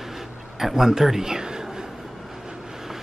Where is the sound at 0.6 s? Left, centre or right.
Centre.